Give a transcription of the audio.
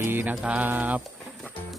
นะครับ